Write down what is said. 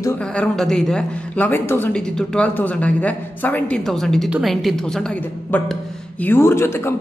Around ಅದೇ ಇದೆ. 11,000 ಇದ್ದಿತ್ತು 12,000 ಆಗಿದೆ, 17,000 ಇದ್ದಿತ್ತು 19,000 ಆಗಿದೆ. ಬಟ್ ಇವ್ರ ಜೊತೆ.